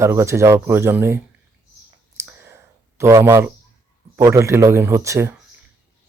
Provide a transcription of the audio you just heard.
কারো কাছে যাওয়ার প্রয়োজন নেই। তো আমার পোর্টালটি লগ ইন হচ্ছে।